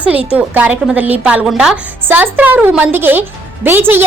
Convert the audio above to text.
ಸೆಳೆಯಿತು. ಕಾರ್ಯಕ್ರಮದಲ್ಲಿ ಪಾಲ್ಗೊಂಡ ಸಹಸ್ರಾರು ಮಂದಿಗೆ ಬಿಜೆಎ.